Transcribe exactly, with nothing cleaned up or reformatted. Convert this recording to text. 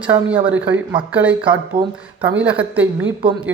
அவர்கள் மக்களை காப்போம், தமிழகத்தை மீட்போம்.